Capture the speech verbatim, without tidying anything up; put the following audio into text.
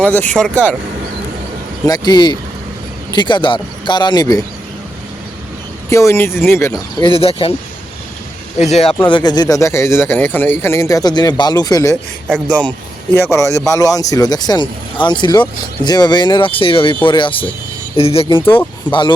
বাংলাদেশ সরকার নাকি ঠিকাদার, কারা নিবে? কেউই নিবে না। এই যে দেখেন, এই যে আপনাদেরকে যেটা দেখাই, এই যে দেখেন এখানে এখানে কিন্তু এতদিনে বালু ফেলে একদম ইয়া করা হয়, যে বালু আনছিল, দেখছেন, আনছিল, যেভাবে এনে রাখছে এইভাবেই পড়ে আছে। এদিকে কিন্তু বালু।